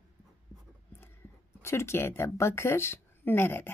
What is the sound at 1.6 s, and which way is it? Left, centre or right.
Speech, left.